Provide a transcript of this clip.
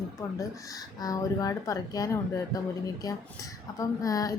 നിൽപ്പുണ്ട്. ഒരുപാട് പറിക്കാനും ഉണ്ട് കേട്ടോ മുരിങ്ങയ്ക്ക. അപ്പം.